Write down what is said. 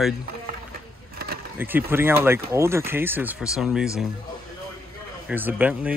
They keep putting out like older cases for some reason. Here's the Bentley.